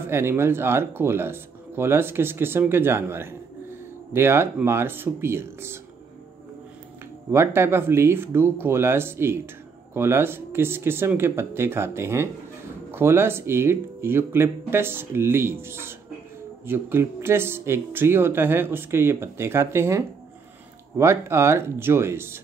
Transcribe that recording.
Animals are koalas. Koalas किस किस्म के जानवर हैं? They are marsupials. What type of leaf do koalas eat? Koalas किस किस्म के पत्ते खाते हैं? Koalas eat eucalyptus leaves. Eucalyptus एक ट्री होता है, उसके ये पत्ते खाते हैं। What are joeys?